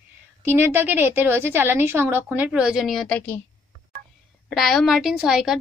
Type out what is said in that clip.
তিনের দাগের এতে রয়েছে চালানি সংরক্ষণের প্রয়োজনীয়তা কি? রায় মার্টিন সহায়িকার।